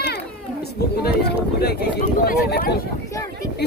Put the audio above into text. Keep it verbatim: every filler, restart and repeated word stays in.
Smoke ko dai, smoke ko dai kay gikuan si Nicole.